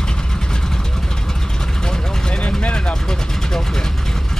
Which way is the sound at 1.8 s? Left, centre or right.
Centre.